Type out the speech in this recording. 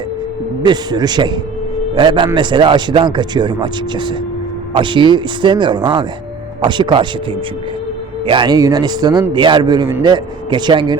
Bir sürü şey. Ve ben mesela aşıdan kaçıyorum açıkçası. Aşıyı istemiyorum abi. Aşı karşıtıyım çünkü. Yani Yunanistan'ın diğer bölümünde geçen gün